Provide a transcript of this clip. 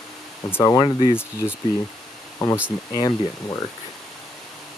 And so I wanted these to just be almost an ambient work.